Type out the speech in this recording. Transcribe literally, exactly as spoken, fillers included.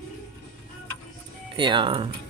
Yeah.